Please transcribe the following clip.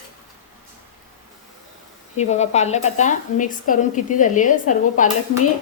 ही बघा पालक आता मिक्स करून किती झाली आहे. सर्व पालक मी.